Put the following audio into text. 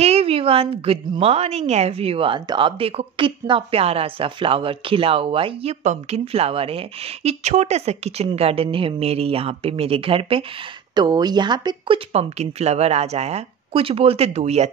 Everyone, good morning everyone. तो आप देखो कितना प्यारा सा फ्लावर खिला हुआ है। ये पंपकिन फ्लावर है। ये छोटा सा किचन गार्डन है मेरे यहाँ पे, मेरे घर पे। तो यहाँ पे कुछ पंपकिन फ्लावर आज आया, कुछ बोलते 2 या।